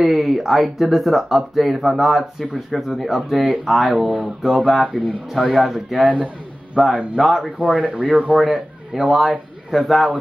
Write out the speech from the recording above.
I did this in an update. If I'm not super descriptive in the update, I will go back and tell you guys again. But I'm not recording it, re-recording it. You know why? Because that was